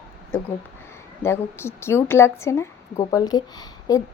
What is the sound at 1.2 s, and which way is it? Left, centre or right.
A woman's voice, centre.